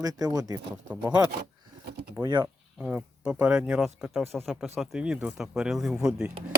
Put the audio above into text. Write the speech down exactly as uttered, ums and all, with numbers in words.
Лити води просто багато, бо я е, попередній раз питався записати відео та перелив води.